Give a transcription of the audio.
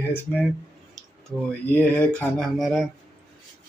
है इसमें। तो ये है खाना हमारा।